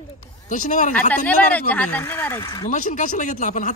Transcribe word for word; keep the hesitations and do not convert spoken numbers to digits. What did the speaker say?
तशी नाही भरायची. हाताने नाही भरायची, हाताने नाही भरायची. मग मशीन कशाला घेतलं आपण?